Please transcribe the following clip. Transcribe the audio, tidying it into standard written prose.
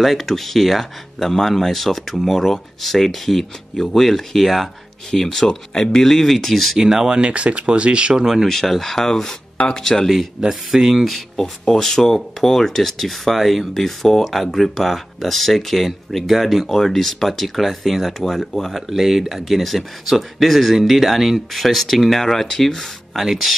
Like to hear the man myself tomorrow, said he. You will hear him. So I believe it is in our next exposition when we shall have actually the thing of also Paul testifying before Agrippa II regarding all these particular things that were laid against him. So this is indeed an interesting narrative, and it